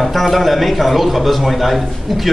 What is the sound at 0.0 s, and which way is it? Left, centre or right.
A man's voice, centre.